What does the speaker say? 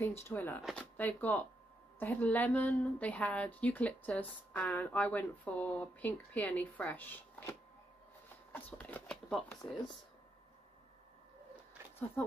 Cleans your toilet. They had lemon, they had eucalyptus, and I went for pink peony fresh. That's what the box is. So I thought,